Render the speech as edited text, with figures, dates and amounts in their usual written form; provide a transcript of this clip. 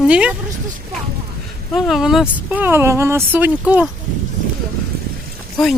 Ні? Просто спала. А, вона спала, вона сонько. Ой.